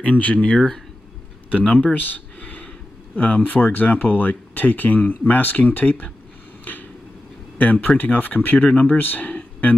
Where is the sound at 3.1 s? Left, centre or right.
Left.